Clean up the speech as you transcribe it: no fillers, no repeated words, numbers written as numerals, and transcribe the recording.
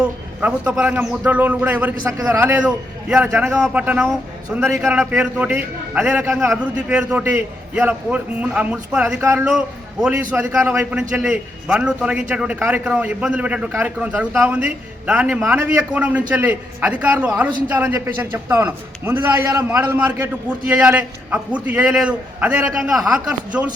ప్రభుత్వ పరంగా ముద్ర లోన్లు కూడా ఎవరికి చక్కగా రాలేదు. ఇవాళ జనగామ పట్టణం సుందరీకరణ పేరుతోటి, అదే రకంగా అభివృద్ధి పేరుతోటి ఇవాళ మున్సిపల్ అధికారులు, పోలీసు అధికారుల వైపు నుంచి వెళ్ళి బండ్లు తొలగించేటువంటి కార్యక్రమం, ఇబ్బందులు పెట్టేటువంటి కార్యక్రమం జరుగుతూ ఉంది. దాన్ని మానవీయ కోణం నుంచి వెళ్ళి అధికారులు ఆలోచించాలని చెప్పేసి అని చెప్తా ఉన్నాం. ముందుగా ఇవాళ మోడల్ మార్కెట్ పూర్తి చేయాలి, ఆ పూర్తి చేయలేదు. అదే రకంగా హాకర్స్ జోన్స్.